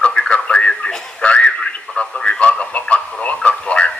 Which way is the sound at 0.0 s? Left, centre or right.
Left.